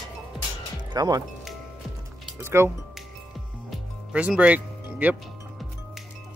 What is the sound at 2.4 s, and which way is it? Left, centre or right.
Speech, centre.